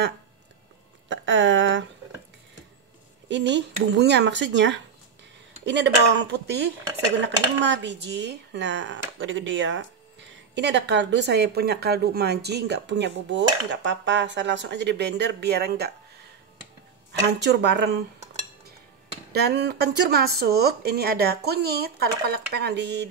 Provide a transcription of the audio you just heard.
Ini bumbunya maksudnya. Ini ada bawang putih, saya gunakan 5 biji. Nah, gede-gede ya. Ini ada kaldu, saya punya kaldu Maggi, nggak punya bubuk, nggak apa-apa. Saya langsung aja di blender biar nggak hancur bareng. Dan kencur masuk. Ini ada kunyit, kalau kalian pengen di